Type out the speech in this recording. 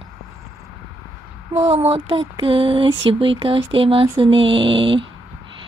ももたくん、渋い顔してますね。